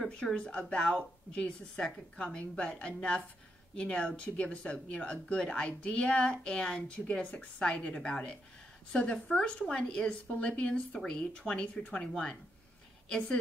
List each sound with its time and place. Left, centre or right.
0.0 s speech: centre